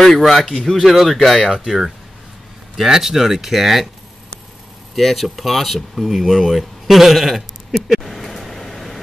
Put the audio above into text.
All right, Rocky, who's that other guy out there? That's not a cat. That's a possum. Ooh, he went away.